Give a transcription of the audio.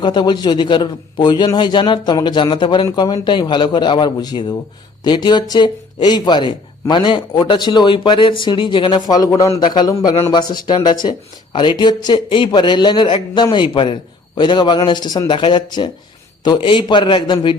কথা বলছি, যদি কারোর প্রয়োজন হয় জানার তো আমাকে জানাতে পারেন কমেন্টে, আমি ভালো করে আবার বুঝিয়ে দেবো। তো এটি হচ্ছে এই পারে, মানে ওটা ছিল ওই পারের সিঁড়ি যেখানে ফল গোডাউন দেখালুম, বাগনান বাস স্ট্যান্ড আছে। আর এটি হচ্ছে এই পারে, রেল লাইনের একদম এই পারের, ওই দেখো বাগনান স্টেশন দেখা যাচ্ছে। তো এই পারের একদম ভিডিও।